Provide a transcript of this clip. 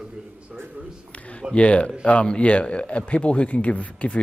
Yeah, people who can give you.